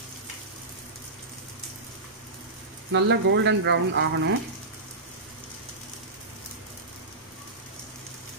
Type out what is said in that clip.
நல்லா golden brown ஆகணும்.